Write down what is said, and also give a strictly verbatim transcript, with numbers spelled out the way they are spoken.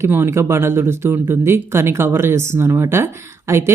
మౌనిక బండలు తుడుస్తూ ఉంటుంది, కానీ కవర్ చేస్తుంది అనమాట. అయితే.